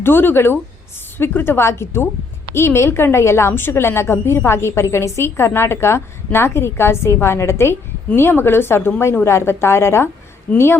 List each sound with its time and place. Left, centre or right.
0.0 s a woman's voice: left